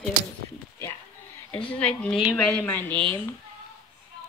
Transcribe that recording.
Yeah. This is like me writing my name.